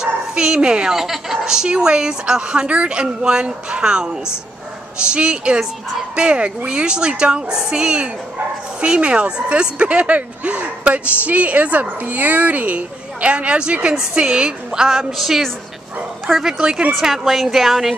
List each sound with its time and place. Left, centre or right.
0.0 s a woman's voice: centre
16.5 s a woman's voice: centre